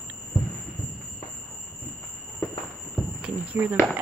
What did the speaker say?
You can hear them.